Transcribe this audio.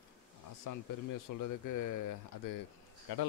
ஆசான் பெருமையை சொல்கிறதுக்கு அது கடல்.